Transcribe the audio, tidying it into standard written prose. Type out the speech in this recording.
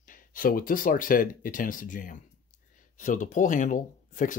So with this Lark's Head, it tends to jam. So the pull handle fixes.